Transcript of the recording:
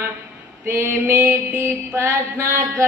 पेमेटी 14.